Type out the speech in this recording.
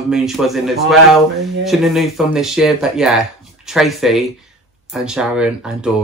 Moon she was in as well. Moon, yeah. She's in a new film this year, but yeah, Tracy and Sharon and Dora.